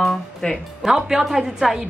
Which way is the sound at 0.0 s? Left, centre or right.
Centre.